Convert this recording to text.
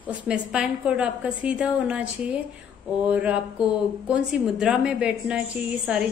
उसमें spine cord आपका सीधा होना चाहिए और आपको कौन सी मुद्रा में बैठना चाहिए, ये सारी।